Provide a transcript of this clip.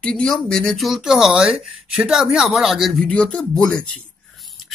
নিয়ম মেনে চলতে হয় সেটা আমি আমার আগের ভিডিওতে বলেছি।